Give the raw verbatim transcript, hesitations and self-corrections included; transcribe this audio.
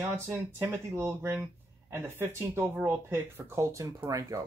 Johnson, Timothy Liljegren, and the fifteenth overall pick for Colton Parayko.